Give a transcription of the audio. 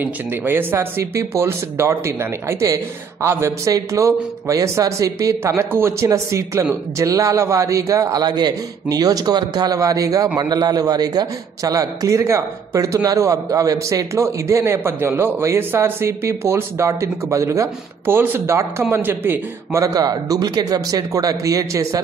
YSRCPpolls.in అని. అయితే ఆ వెబ్సైట్లో వైఎస్ఆర్సీపీ తనకు వచ్చిన సీట్లను జిల్లాల వారీగా, అలాగే నియోజకవర్గాల వారీగా, మండలాల వారీగా చాలా క్లియర్గా పెడుతున్నారు ఆ వెబ్సైట్లో. ఇదే నేపథ్యంలో YSRCPpolls.inకు బదులుగా polls.com అని చెప్పి మరొక డూప్లికేట్ వెబ్సైట్ కూడా క్రియేట్ చేశారు.